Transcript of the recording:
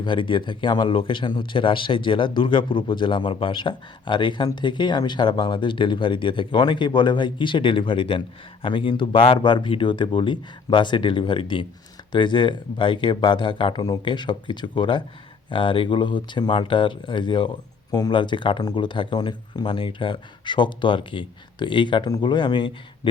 Delivery দিয়ে থাকি। আমার লোকেশান হচ্ছে রাজশাহী জেলা, দুর্গাপুর উপজেলা আমার বাসা। আর এখান থেকেই আমি সারা বাংলাদেশ ডেলিভারি দিয়ে থাকি। অনেকেই বলে ভাই কিসে ডেলিভারি দেন? আমি কিন্তু বারবার ভিডিওতে বলি বাসে ডেলিভারি দিই। তো এই যে বাইকে বাঁধা কার্টন ওকে সব কিছু করা। আর এগুলো হচ্ছে মালটার এই যে কমলার যে কার্টনগুলো থাকে অনেক মানে এটা শক্ত আর কি। তো এই কার্টনগুলোই আমি।